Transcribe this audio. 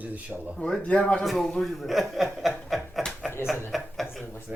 İnşallah. Bu diğer maçlarda olduğu gibi. Neyse. Neyse.